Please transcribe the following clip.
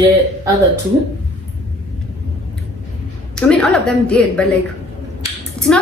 The other two? I mean, all of them did, but like, it's not.